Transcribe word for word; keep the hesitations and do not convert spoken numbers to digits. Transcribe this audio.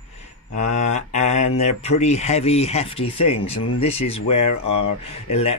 Uh, and they're pretty heavy, hefty things. And this is where our electric